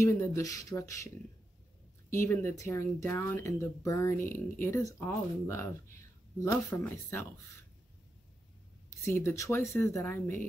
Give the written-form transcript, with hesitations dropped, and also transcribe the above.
Even the destruction, even the tearing down and the burning, it is all in love. Love for myself. See, the choices that I made.